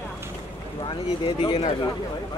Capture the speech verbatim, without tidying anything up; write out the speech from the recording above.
शिवानी जी दे दीजिए ना अभी।